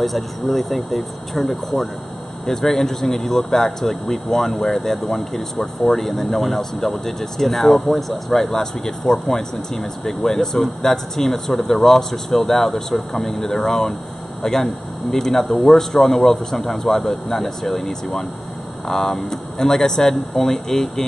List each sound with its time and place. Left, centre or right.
0.0 s speech: centre
2.4 s speech: centre